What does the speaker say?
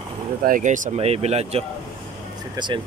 Dito tayo guys sa may Villaggio City Center.